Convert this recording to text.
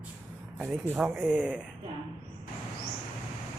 อันนี้คือห้อง A จ้ะ